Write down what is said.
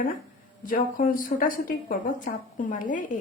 না। যখন ছোটাছুটি করব চাপ কমালে।